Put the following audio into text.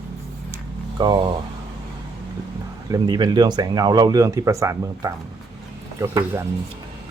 ก็ เล่มนี้เป็นเรื่องแสงเงาเล่าเรื่องที่ปราสาทเมืองต่ำ ก็คือการ